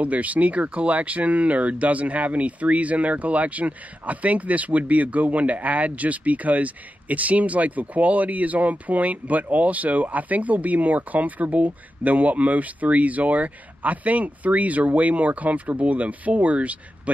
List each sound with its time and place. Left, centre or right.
0.0 s speech: right